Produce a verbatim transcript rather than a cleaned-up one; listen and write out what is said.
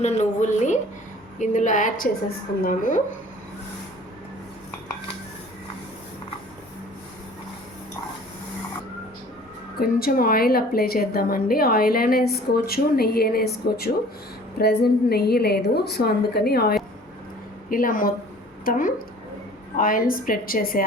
నువ్వుల్ని ఇందులో యాడ్ చేసేసుకుందాము. కొంచెం ఆయిల్ అప్లై చేద్దామండి. ఆయిల్ అయినా వేసుకోవచ్చు, నెయ్యి అయినా వేసుకోవచ్చు. ప్రజెంట్ నెయ్యి లేదు, సో అందుకని ఆయిల్ ఇలా మొత్తం ఆయిల్ స్ప్రెడ్ చేసేయాలి.